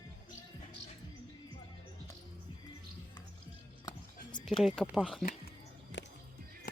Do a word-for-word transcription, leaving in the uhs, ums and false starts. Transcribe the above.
Спірейка пахне.